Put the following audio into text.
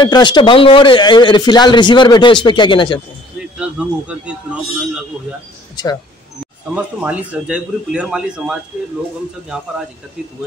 Trust भंग और फिलहाल रिसीवर बैठे, इस पर क्या कहना चाहते हैं? नहीं, ट्रस्ट भंग होकर के चुनाव प्रणाली लागू हो जाए। अच्छा। समस्त माली जयपुरी फुलेर माली समाज के लोग हम सब यहाँ पर आज एकत्रित हुए।